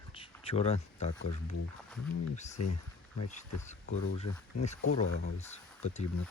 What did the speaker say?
Вчора також був. Ну і все. Бачите, скоро вже. Не скоро, а ось потрібно.